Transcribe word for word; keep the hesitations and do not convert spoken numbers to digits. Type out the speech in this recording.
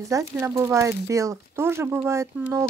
Обязательно бывает, белых тоже бывает много.